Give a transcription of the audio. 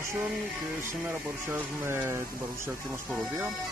Και σήμερα παρουσιάζουμε την παραδοσιακή μας χορωδία.